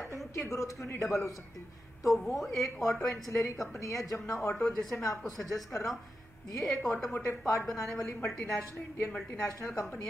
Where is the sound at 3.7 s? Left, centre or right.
Left.